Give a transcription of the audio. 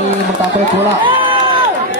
Mentadbir bola.